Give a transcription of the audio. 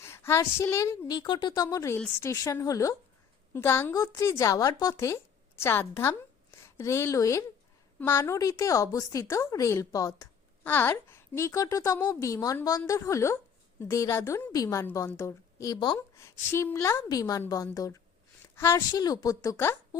হার্ষিলের নিকটতম rail station হল গাঙ্গোত্রী যাওয়ার পথে চারধাম রেলওয়ের মানরিতে অবস্থিত রেলপথ। আর নিকটতম বিমানবন্দর হল দেরাদুন বিমানবন্দর এবং সিমলা বিমানবন্দর। হার্ষিল উপত্যকা।